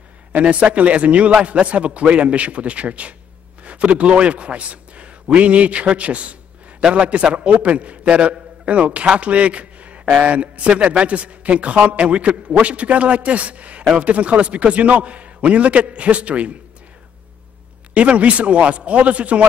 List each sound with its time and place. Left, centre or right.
0.3 s a man's voice: right
17.9 s a man's voice: right